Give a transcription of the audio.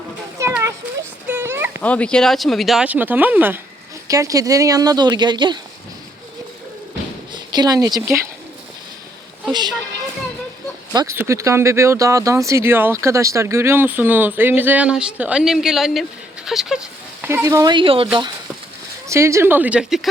Sen açmıştım. Ama bir kere açma, bir daha açma, tamam mı? Gel kedilerin yanına doğru gel gel. Gel anneciğim gel. Koş. Bak Squid Game bebeği orada dans ediyor arkadaşlar, görüyor musunuz? Evimize yanaştı. Annem gel annem. Kaç kaç. Kedi mama yiyor orada. Seni cırmalayacak, dikkat.